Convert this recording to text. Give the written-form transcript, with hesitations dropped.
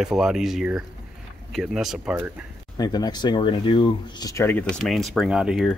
A lot easier getting this apart. I think the next thing we're gonna do is just try to get this mainspring out of here.